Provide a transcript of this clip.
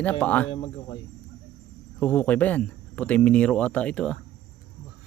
Na pa ah. Maghukay. Huhukay ba yan? Puti miniro ata ito ah.